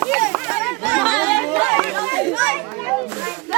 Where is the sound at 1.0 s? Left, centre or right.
Centre.